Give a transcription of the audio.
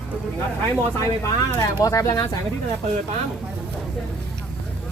ครับใช้มอไซค์ไฟฟ้าแหละมอไซค์พลังงานแสงอาทิตย์นั่นแหละเปิดปั๊ม